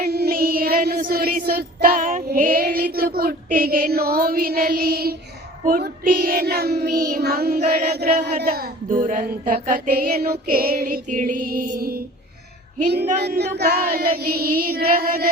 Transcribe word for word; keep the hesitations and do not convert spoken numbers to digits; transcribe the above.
ಕಣ್ಣೀರನ್ನು ಸುರಿಸುತ್ತಾ ಹೇಳಿತು ಪುಟ್ಟಿಗೆ ನೋವಿನಲಿ, ಪುಟ್ಟಿಯೇ ನಮ್ಮಿ ಮಂಗಳ ಗ್ರಹದ ದುರಂತ ಕಥೆಯನ್ನು ಕೇಳಿ ತಿಳಿ. ಹಿಂದೊಂದು ಕಾಲದಿ ಈ ಗ್ರಹದ.